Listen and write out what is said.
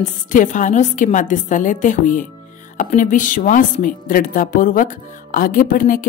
Stefanos की मध्यस्थता लेते हुए अपने विश्वास में दृढ़तापूर्वक आगे बढ़ने के।